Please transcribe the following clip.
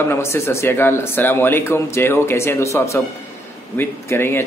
नमस्ते, सत श्री अकाल, अस्सलाम वालेकुम, जय हो। कैसे हैं दोस्तों आप सब? उम्मीद करेंगे।